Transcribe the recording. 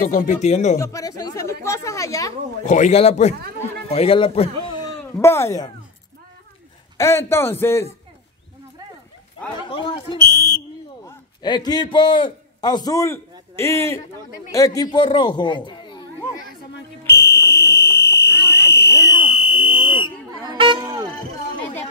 Compitiendo. Yo para eso hice mis cosas allá. Óigala pues, óigala pues. Vaya. Entonces, equipo azul y equipo rojo.